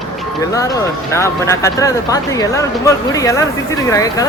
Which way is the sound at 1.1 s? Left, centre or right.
Centre.